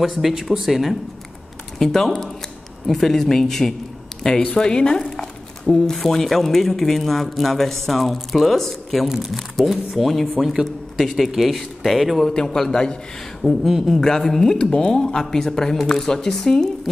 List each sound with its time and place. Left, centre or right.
0.1 s speech: centre
1.8 s speech: centre
5.2 s speech: centre
10.4 s a man's voice: centre
11.0 s speech: centre
13.7 s speech: centre
14.0 s speech: centre